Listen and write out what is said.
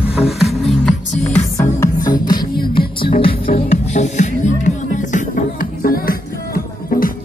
Can I get to your soul? Can you get to my flow? Can we promise we won't let go?